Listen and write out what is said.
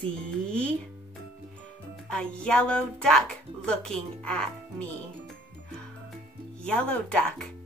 See a yellow duck looking at me. Yellow duck.